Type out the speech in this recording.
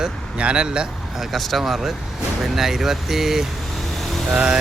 ഞാനല്ല, കസ്റ്റമർ. പിന്നെ 20.